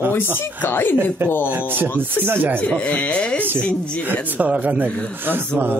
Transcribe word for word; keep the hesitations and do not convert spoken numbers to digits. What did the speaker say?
美味しいかい、猫。好きなんじゃないの？えー、信じれん。そう、わかんないけど。あ、そう。まあ。